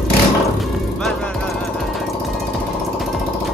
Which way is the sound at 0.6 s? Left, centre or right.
Centre.